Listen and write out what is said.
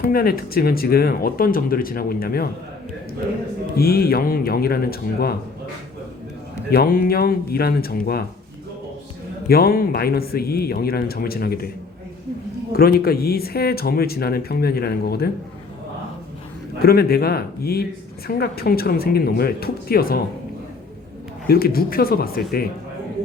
평면의 특징은 지금 어떤 점들을 지나고 있냐면 2, 0, 0이라는 점과 0, 0, 2라는 점과 0, -2, 0이라는 점을 지나게 돼. 그러니까 이 세 점을 지나는 평면이라는 거거든. 그러면 내가 이 삼각형처럼 생긴 놈을 톡 띄어서 이렇게 눕혀서 봤을 때.